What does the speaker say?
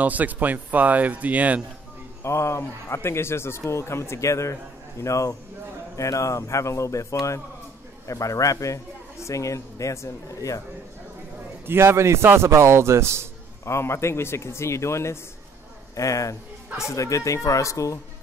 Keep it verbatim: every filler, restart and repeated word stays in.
oh six point five The N? Um, I think it's just the school coming together, you know, and um, having a little bit of fun. Everybody rapping, singing, dancing, yeah. Do you have any thoughts about all this? Um, I think we should continue doing this, and this is a good thing for our school.